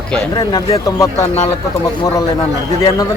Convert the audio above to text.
ಅಂದ್ರೆ ನಡೆದಿದೆ 94, 93ರಲ್ಲಿ ಏನೋ ನಡೆದಿದೆ ಅನ್ನೋದನ್ನ.